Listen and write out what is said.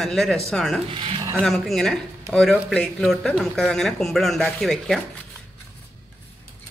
നല്ല രസമാണ്. അത് നമുക്കിങ്ങനെ ഓരോ പ്ലേറ്റിലോട്ട് നമുക്കതങ്ങനെ കുമ്പിളുണ്ടാക്കി വെക്കാം.